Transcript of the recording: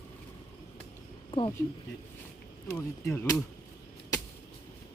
Có. Loj tiag tiag lawm.